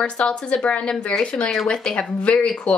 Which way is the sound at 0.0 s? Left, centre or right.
Left.